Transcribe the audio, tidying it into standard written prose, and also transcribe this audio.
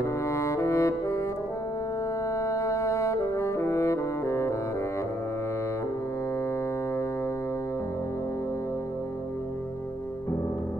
(no speech)